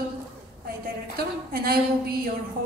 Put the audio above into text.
Director, and I will be your host.